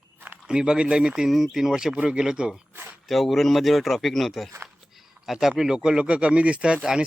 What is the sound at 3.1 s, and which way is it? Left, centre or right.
Speech, centre.